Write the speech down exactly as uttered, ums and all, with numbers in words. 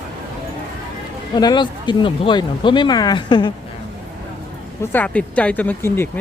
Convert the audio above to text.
วันนั้นเรากินขนมถ้วยขนมถ้วยไม่มา อุตส่าห์ติดใจจะมากินอีกไม่